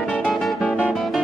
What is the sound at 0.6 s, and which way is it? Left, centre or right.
Music, left.